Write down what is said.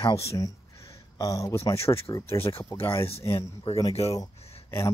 House soon with my church group. There's a couple guys, and we're going to go, and I'm